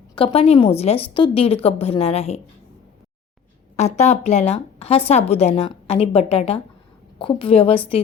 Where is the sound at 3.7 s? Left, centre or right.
Left.